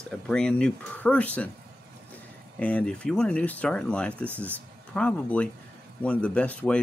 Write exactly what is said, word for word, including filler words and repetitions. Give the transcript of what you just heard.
A brand new person. And if you want a new start in life, this is probably one of the best ways.